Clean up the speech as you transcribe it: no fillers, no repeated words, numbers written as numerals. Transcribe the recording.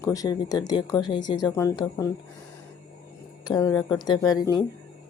গোশের ভিতর দিয়ে কষাইছি যখন তখন ক্যামেরা করতে পারিনি।